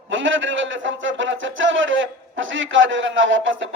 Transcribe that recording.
ಮುಂದಿನ ದಿನಗಳಲ್ಲಿ ಸಂಸತ್ ಪುನಃ ಚರ್ಚೆ ಮಾಡಿ ಕೃಷಿ ಕಾಯ್ದೆಗಳನ್ನ ವಾಪಸ್.